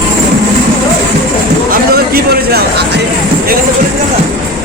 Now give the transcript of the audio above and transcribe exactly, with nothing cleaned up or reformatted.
আমি তোকে কি বলেছিলাম? এখানে বলেছিলাম না?